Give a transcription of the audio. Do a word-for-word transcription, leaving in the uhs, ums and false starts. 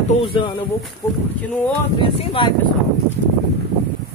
Tô usando, eu vou, vou curtir no outro e assim vai, pessoal.